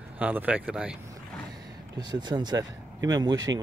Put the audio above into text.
The fact that I just said sunset. Maybe I'm wishing.